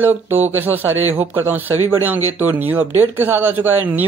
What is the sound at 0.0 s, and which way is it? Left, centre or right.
Speech, right.